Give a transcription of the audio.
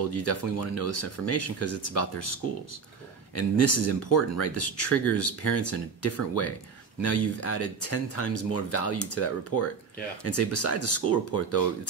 You definitely want to know this information because it's about their schools. And this is important, right? This triggers parents in a different way. Now you've added 10 times more value to that report. Yeah. And say, besides the school report, though, it's